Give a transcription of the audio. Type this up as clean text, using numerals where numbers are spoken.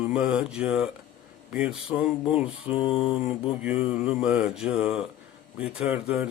Bir son bulsun bu gülmece, biter.